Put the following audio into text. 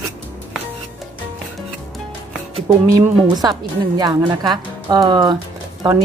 พี่ปูมีหมูสับอีกหนึ่งอย่างนะคะ ตอน